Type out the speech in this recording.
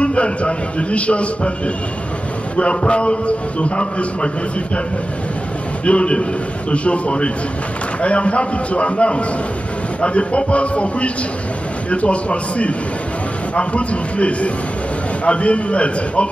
Prudent and judicious spending, we are proud to have this magnificent building to show for it. I am happy to announce that the purpose for which it was conceived and put in place are being met.